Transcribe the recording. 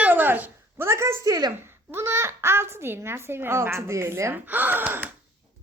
Diyorlar. Buna kaç diyelim? Buna 6 diyelim. Ben seviyorum 6 ben bu diyelim. kızı.